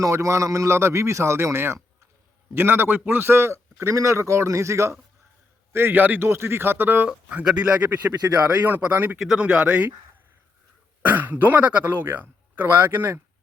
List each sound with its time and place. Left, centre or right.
0.0 s a man's voice: right
2.6 s a man's voice: right
5.7 s a man's voice: right
9.1 s speech: centre
9.4 s speech: centre
11.0 s speech: right